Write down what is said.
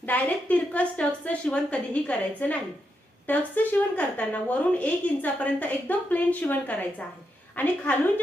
Direct तिरकस टक्सचं शिवण कधीही करायचं नाही. टक्सचं शिवण करताना वरून 1 इंचापर्यंत एकदम प्लेन शिवण करायचं आहे आणि खालून.